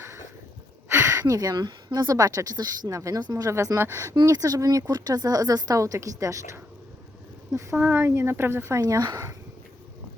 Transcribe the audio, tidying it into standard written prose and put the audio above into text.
Nie wiem, no zobaczę, czy coś na wynos może wezmę. Nie chcę, żeby mnie, kurczę, zostało tu jakiś deszcz. No fajnie, naprawdę fajnie.